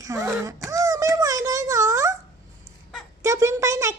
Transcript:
คะเออไม่ไหวเลยเหรอ จะบินไปไหน